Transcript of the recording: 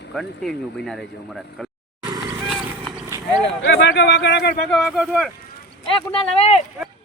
Continue બન્યા રહેજો અમારા. એ ભાર્ગવ, આગળ આગળ, ભાર્ગવ આગળ દોડ. એ કુનાલ હવે.